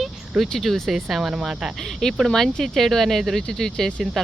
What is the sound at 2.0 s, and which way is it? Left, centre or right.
Speech, centre.